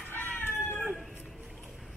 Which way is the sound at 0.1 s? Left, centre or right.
Left.